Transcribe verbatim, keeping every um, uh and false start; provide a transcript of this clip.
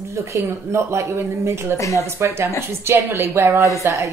looking not like you're in the middle of a nervous breakdown, which was generally where I was at at